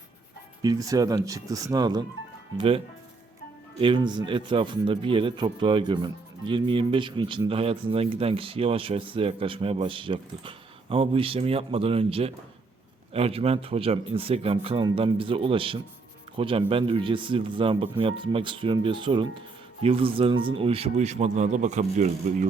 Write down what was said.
Bilgisayardan çıktısını alın ve evinizin etrafında bir yere toprağa gömün. 20-25 gün içinde hayatınızdan giden kişi yavaş yavaş size yaklaşmaya başlayacaktır. Ama bu işlemi yapmadan önce Ercüment Hocam Instagram kanalından bize ulaşın. Hocam ben de ücretsiz yıldızlama bakımı yaptırmak istiyorum diye sorun. Yıldızlarınızın uyuşup uyuşmadığına da bakabiliyoruz bu.